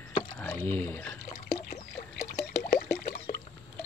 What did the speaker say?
Air.